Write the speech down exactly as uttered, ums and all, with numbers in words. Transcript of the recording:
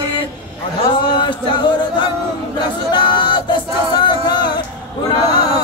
अधश्च ऊर्ध्वं प्रसृता तस्य शाखा। गुणा।